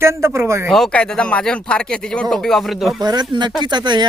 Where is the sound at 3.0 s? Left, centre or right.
Right.